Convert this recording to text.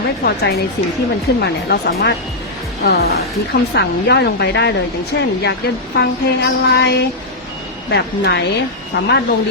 ไม่พอใจในสิ่งที่มันขึ้นมาเนี่ย เราสามารถ มีคำสั่งย่อยลงไปได้เลย อย่างเช่น อยากจะฟังเพลงอะไร แบบไหนสามารถลง